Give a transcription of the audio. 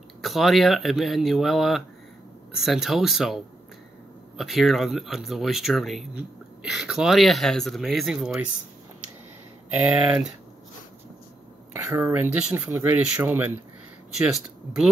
Claudia Emanuela Santoso appeared on The Voice Germany. Claudia has an amazing voice, and her rendition from The Greatest Showman just blew